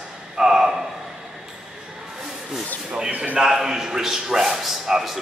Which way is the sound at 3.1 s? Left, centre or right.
Right.